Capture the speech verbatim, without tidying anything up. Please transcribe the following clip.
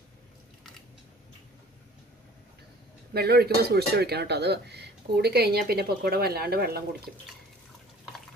വെള്ളം ഒഴിക്കുമ്പോൾ സൂക്ഷിച്ചൊഴിക്കണം കേട്ടോ. അത് കൂടിക്കഴിഞ്ഞാൽ പിന്നെ പക്കോട വല്ലാണ്ട് വെള്ളം കുടിക്കും.